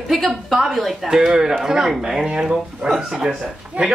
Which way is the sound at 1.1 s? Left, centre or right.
Centre.